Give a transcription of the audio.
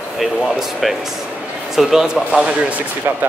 A lot of space. So the building's about 565,000.